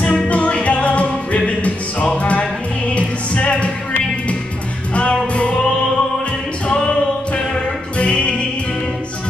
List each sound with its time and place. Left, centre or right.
0.0 s music: left
4.9 s music: left
7.3 s music: left